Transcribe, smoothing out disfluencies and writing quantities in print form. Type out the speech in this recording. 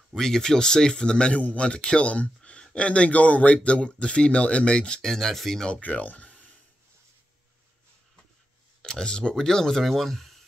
where he can feel safe from the men who want to kill him, and then go and rape the female inmates in that female jail. This is what we're dealing with, everyone.